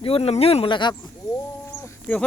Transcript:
อยู่น้ำยืนหมดแล้วครับ โอ้ อยู่